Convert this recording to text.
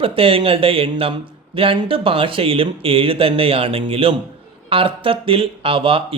പ്രത്യയങ്ങളുടെ എണ്ണം രണ്ട് ഭാഷയിലും 7 തന്നെയാണെങ്കിലും അർത്ഥത്തിൽ അവ